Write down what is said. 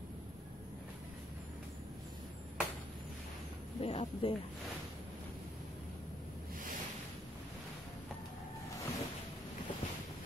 They're up there.